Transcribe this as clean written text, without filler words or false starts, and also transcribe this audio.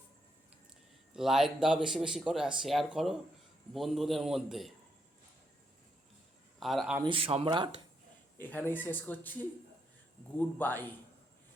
Like দাও বেশি বেশি করে আর শেয়ার করো বন্ধুদের মধ্যে। আর আমি সম্রাট এখানেই শেষ করছি। Good bye.